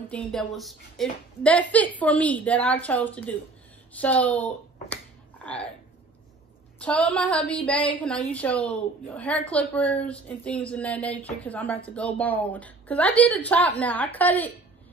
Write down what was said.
Thing that was that fit for me that I chose to do. So I told my hubby, babe, can I use your hair clippers and things in that nature, because I'm about to go bald. Because I did a chop now. I cut it.